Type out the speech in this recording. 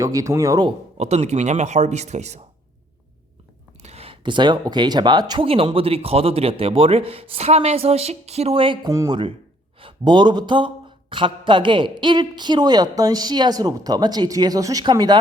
여기 동의어로 어떤 느낌이냐면 harvest가 있어. 됐어요? 오케이. 잘 봐. 초기 농부들이 걷어들였대요. 뭐를? 3에서 10kg의 곡물을. 뭐로부터? 각각의 1kg의 어떤 씨앗으로부터. 맞지? 뒤에서 수식합니다.